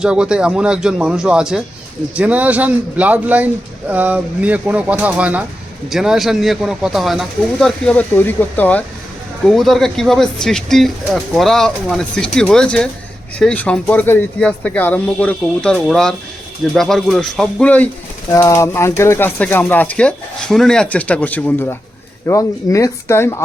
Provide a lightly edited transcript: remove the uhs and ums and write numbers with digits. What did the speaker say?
জগতে এমন একজন মানুষও আছে, generation blood line নিয়ে কোনো কথা হয় না, জেনারেশন নিয়ে কোনো কথা হয় না। কবুতর কীভাবে তৈরি করতে হয়, কবুতরকে কীভাবে সৃষ্টি করা মানে সৃষ্টি হয়েছে সেই সম্পর্কের ইতিহাস থেকে আরম্ভ করে কবুতর ওড়ার যে ব্যাপারগুলো সবগুলোই আঙ্কেলের কাছ থেকে আমরা আজকে শুনে নেওয়ার চেষ্টা করছি বন্ধুরা। এবং নেক্সট টাইম।